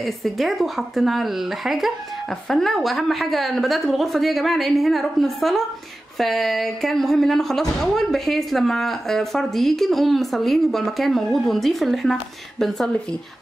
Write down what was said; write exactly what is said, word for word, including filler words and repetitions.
السجاد وحطينا الحاجة، قفلنا. واهم حاجة أنا بدات بالغرفة دي يا جماعة لأن هنا ركن الصلاة، فكان مهم ان أنا أخلصه الأول بحيث لما فرد يجي نقوم مصلين يبقى المكان موجود ونضيف اللي إحنا بنصلي فيه.